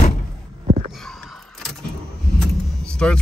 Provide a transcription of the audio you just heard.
Starts